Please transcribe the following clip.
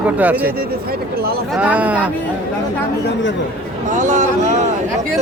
করতে যাচ্ছে।